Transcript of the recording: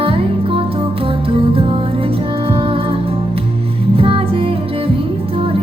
কত কত দরজা কাজের ভিতরে।